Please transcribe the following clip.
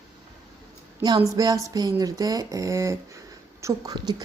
Yalnız beyaz peynirde çok dikkat.